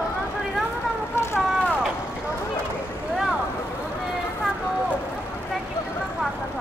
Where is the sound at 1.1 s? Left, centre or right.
Left.